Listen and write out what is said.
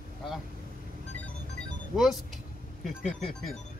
Ah. Woski.